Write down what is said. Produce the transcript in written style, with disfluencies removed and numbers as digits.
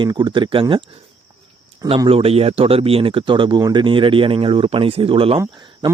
எண் கொடுத்துருக்காங்க. நம்மளுடைய தொடர்பு எண்ணுக்கு தொடர்பு கொண்டு நேரடியாக நீங்கள் விற்பனை செய்து கொள்ளலாம்.